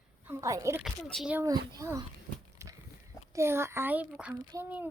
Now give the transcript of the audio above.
잠깐 이렇게 좀 지저분한데요. 제가 아이브 광팬인.